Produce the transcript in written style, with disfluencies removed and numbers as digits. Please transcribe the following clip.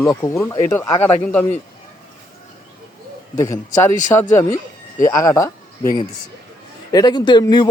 লক্ষ্য করুন, এটার আগাটা কিন্তু আমি দেখেন চারির সাহায্যে আমি এই আগাটা ভেঙে দিছি। এটা কিন্তু এমনি।